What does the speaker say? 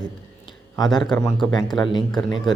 आधार क्रमांक बँकेला लिंक करणे.